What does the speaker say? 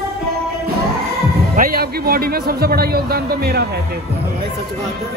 भाई आपकी बॉडी में सबसे बड़ा योगदान तो मेरा है, देखो। भाई सच बात है।